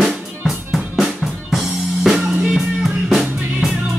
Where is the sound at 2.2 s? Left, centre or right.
Right.